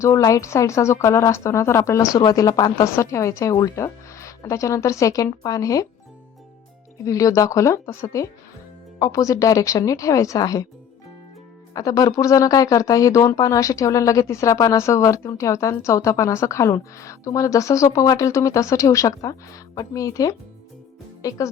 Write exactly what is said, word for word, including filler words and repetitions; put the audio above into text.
जो लाईट साईडचा जो कलर असतो ना, तर आपल्याला सुरुवातीला पान तसं ठेवायचं आहे उलटं आणि त्याच्यानंतर सेकंड पान हे व्हिडिओ दाखवलं तसं ते ऑपोजिट डायरेक्शनने ठेवायचं आहे. आता भरपूर जण काय करतात, हे दोन पानं असे ठेवलं, लगेच तिसरा पान असं वरतून ठेवता आणि चौथा पान असं खालून. तुम्हाला जसं सोपं वाटेल तुम्ही तसं ठेवू शकता, बट मी इथे एकच.